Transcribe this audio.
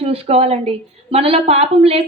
చూసుకోవాలండి. మనలో పాపం లేకుండా.